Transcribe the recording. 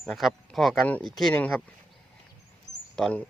นะครับพ้อกันอีกที่หนึ่งครับ ตอน